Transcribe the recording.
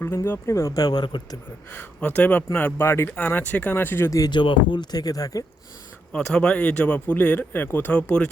কিন্তু আপনি ব্যবহার করতে পারেন। অতএব আপনার বাড়ির আনাচে কানাচে যদি এই জবা ফুল থেকে থাকে অথবা এই জবা ফুলের কোথাও।